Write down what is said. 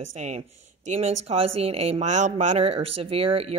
The same. Demons causing a mild, moderate, or severe